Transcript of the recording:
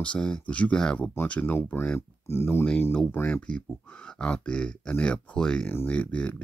I'm saying? Because you can have a bunch of no brand, no name, no brand people out there, and they'll play and